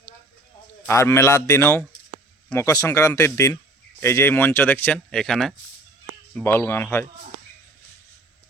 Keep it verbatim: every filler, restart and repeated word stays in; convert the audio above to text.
আর মেলার দিনেও মকর সংক্রান্তির দিন এই যে এই মঞ্চ দেখছেন, এখানে বাউল গান হয়।